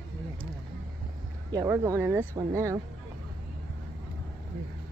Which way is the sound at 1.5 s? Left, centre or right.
Centre.